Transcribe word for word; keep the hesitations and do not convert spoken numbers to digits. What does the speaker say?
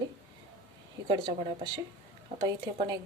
इकडच्या मण्यापाशी. आता इथे पण एक.